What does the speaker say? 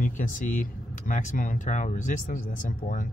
You can see maximum internal resistance, that's important.